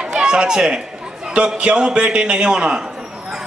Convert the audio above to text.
सच है। तो क्यों बेटी नहीं होना?